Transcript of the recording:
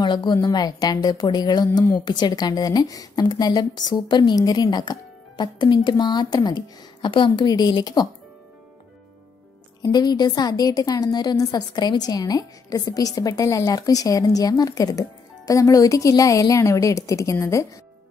മുളകൊന്നും വഴറ്റാണ്ട് പൊടികളൊന്നും മൂപ്പിച്ചെടുക്കാണ്ട് തന്നെ നമുക്ക് നല്ല സൂപ്പർ മീൻകറി ഉണ്ടാക്കാം. 10 മിനിറ്റ് മാത്രം മതി. അപ്പോൾ നമുക്ക് വീഡിയോയിലേക്ക് പോകാം. എന്റെ വീഡിയോസ് ആദ്യമായിട്ട് കാണുന്നവരൊന്ന് സബ്സ്ക്രൈബ് ചെയ്യണേ. റെസിപ്പി ഇഷ്ടപ്പെട്ടാൽ എല്ലാവർക്കും ഷെയറും ചെയ്യാൻ മറക്കരുത്. അപ്പോൾ നമ്മൾ 1 കിലോ അയലയാണ് ഇവിടെ എടുത്തിരിക്കുന്നത്.